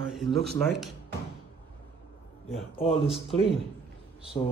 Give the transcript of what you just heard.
It looks like, yeah, all is clean. So.